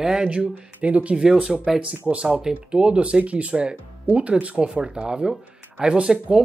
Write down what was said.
Remédio, tendo que ver o seu pet se coçar o tempo todo. Eu sei que isso é ultra desconfortável. Aí você compra